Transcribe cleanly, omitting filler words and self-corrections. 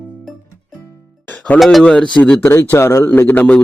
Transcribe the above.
Hello viewers, இது திரைச்சாரல். இன்னைக்கு நம்ம